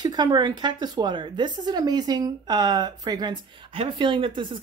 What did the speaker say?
Cucumber and Cactus Water. This is an amazing fragrance. I have a feeling that this is